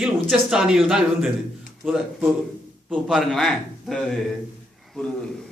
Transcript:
உச்சஸ்தானியில் தான் இருந்தது. இப்போ பாருங்களேன், ஒரு